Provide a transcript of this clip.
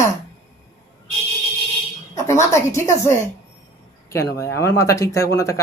আপনার মাথা কি ঠিক আছে? কেন ভাই, আমার মাথা ঠিক থাকবো না তা?